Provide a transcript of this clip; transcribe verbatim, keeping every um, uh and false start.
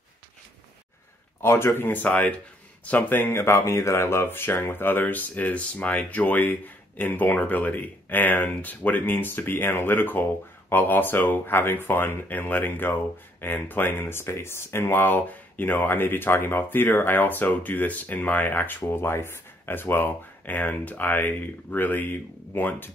All joking aside, something about me that I love sharing with others is my joy in vulnerability and what it means to be analytical while also having fun and letting go and playing in the space. And while, you know, I may be talking about theater, I also do this in my actual life as well. And I really want to